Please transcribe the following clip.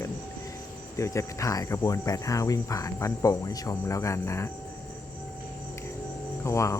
เดี๋ยวจะถ่ายขบวน 85 วิ่งผ่านบ้านโป่งให้ชมแล้วกันนะ เขาว่า